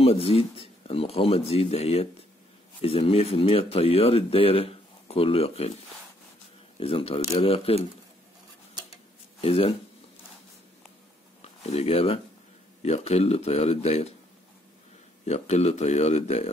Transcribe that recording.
تزيد، المقاومة تزيد دهيت، إذا 100% تيار الدايرة كله يقل، إذا تيار الدايرة يقل. إذا الإجابة يقل تيار الدائرة، يقل تيار الدائرة.